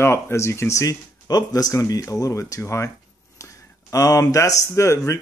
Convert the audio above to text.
Up, as you can see. Oh, that's gonna be a little bit too high. That's the